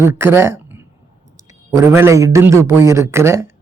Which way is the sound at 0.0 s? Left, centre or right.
Centre.